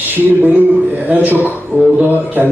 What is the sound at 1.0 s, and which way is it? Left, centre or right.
Speech, right.